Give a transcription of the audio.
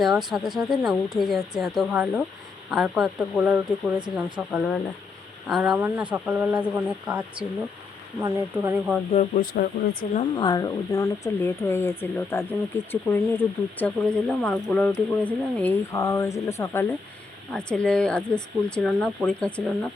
দেওয়ার সাথে সাথে না উঠে যাচ্ছে, এত ভালো। আর কয়েকটা গোলা রুটি করেছিলাম সকালবেলা। আর আমার না সকালবেলা আজকে অনেক কাজ ছিল, মানে একটুখানি ঘর দুয়ার পরিষ্কার করেছিলাম, আর ওই জন্য অনেকটা লেট হয়ে গেছিলো, তার জন্য কিচ্ছু করিনি, একটু দুধ চা করেছিলাম আর গোলা রুটি করেছিলাম, এই খাওয়া হয়েছিলো সকালে। আর ছেলে আজকে স্কুল ছিল না, পরীক্ষা ছিল না।